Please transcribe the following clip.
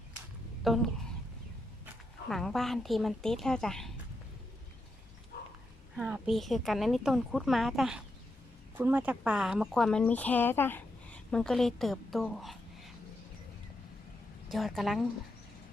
ต้นหลังบ้านที่มันติดแล้วจ้ะ 5 ปีคือกันอันนี้ต้นคุดมาจ้ะ คุดมาจากป่าเมื่อก่อนมันมีแค่จ้ะ มันก็เลยเติบโต ยอดกำลัง